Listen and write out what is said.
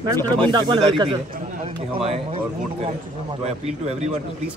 हमारी जिम्मेदारी भी है कि हम आए और वोट करें। तो I appeal to everyone to please.